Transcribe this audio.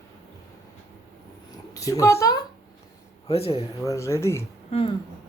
ঠিক আছে। কত হয়েছে, এবার রেডি। হুম।